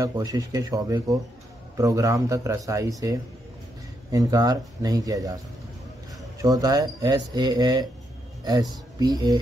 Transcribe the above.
कोशिश के शोबे को प्रोग्राम तक रसाई से इनकार नहीं किया जा सकता। चौथा है SAASPAA।